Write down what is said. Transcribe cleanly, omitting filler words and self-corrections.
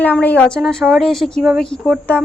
আমরা এই অচেনা শহরে এসে কিভাবে কি করতাম।